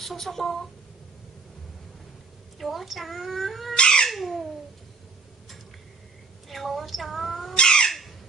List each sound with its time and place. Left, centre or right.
0.0 s speech: centre
2.6 s speech: centre
3.7 s cat: centre
4.1 s a sound: centre
6.5 s speech: centre
7.5 s bird: centre